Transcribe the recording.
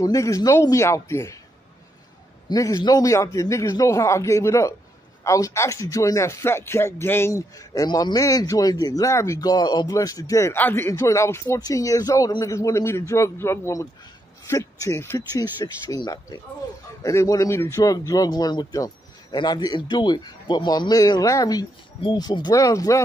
So niggas know me out there. Niggas know me out there. Niggas know how I gave it up. I was asked to join that Fat Cat gang, and my man joined it, Larry, God bless the dead. I didn't join. I was 14 years old. Them niggas wanted me to drug run with 15, 16, I think. And they wanted me to drug run with them. And I didn't do it. But my man Larry moved from Browns.